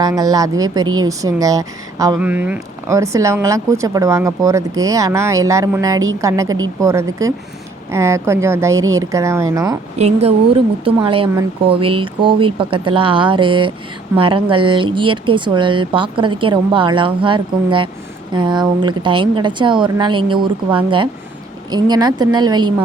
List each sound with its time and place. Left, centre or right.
0.0 s speech: centre
10.0 s speech: right